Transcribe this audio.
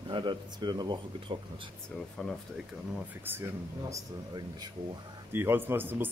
Ja, der hat jetzt wieder eine Woche getrocknet. Jetzt hier vorne auf der Ecke auch nochmal fixieren, dann hast du eigentlich roh. Die Holzleiste muss